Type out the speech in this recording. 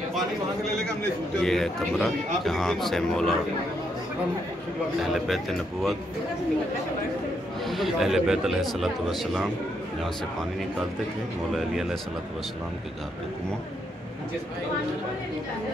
ये है कमरा जहाँ से मौला अहले बैत नबुव्वत अहले बैत अलैहिस्सलाम यहाँ से पानी निकालते थे। मौला अली अलैहिस्सलाम के घर के कुआं।